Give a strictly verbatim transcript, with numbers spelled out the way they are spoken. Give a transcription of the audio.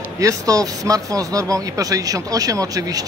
Jest to smartfon z normą I P sześćdziesiąt osiem oczywiście.